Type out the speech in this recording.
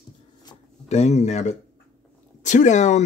Dang nabbit. 2 down,